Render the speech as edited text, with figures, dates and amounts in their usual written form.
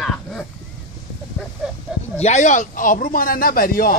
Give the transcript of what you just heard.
یا آبرو مانه نبری ها.